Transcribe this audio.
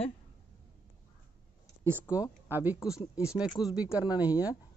इसको अभी कुछ इसमें कुछ भी करना नहीं है।